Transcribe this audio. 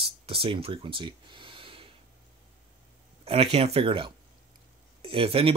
the same frequency. And I can't figure it out. If anybody